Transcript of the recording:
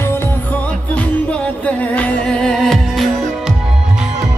সপোন বাটে।